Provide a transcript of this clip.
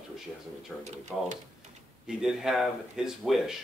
To her, she hasn't returned any calls. He did have his wish.